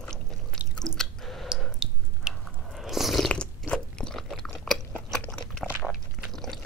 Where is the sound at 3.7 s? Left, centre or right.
Centre.